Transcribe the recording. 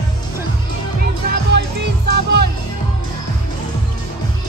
Pin Saboy! Pin Saboy!